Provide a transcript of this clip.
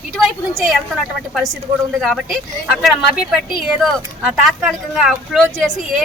ఇటువైపు నుంచే వెళ్తున్నటువంటి పరిస్థితి కూడా ఉంది. కాబట్టి అక్కడ మభ్యపెట్టి ఏదో తాత్కాలికంగా క్లోజ్ చేసి ఏ